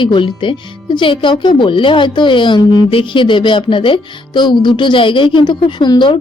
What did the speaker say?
গলিতে। তো যে কাউকে বললে হয়তো দেখিয়ে দেবে আপনাদের। তো দুটো জায়গায় কিন্তু খুব সুন্দর।